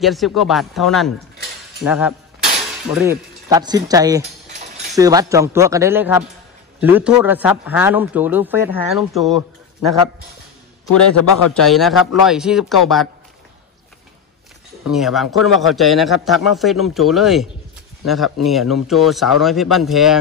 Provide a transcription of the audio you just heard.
70 กว่าบาทเท่านั้นนะครับ รีบตัดสินใจซื้อบัตรจองตั๋วกันได้เลยครับ หรือโทรศัพท์หาหนุ่มโจ หรือเฟซหาหนุ่มโจนะครับ ผู้ใดถ้าบ่เข้าใจนะครับ 149 บาท เนี่ย บางคนบ่เข้าใจนะครับ ทักมาเฟซหนุ่มโจเลยนะครับ เนี่ย หนุ่มโจสาวน้อยเพชรบ้านแพ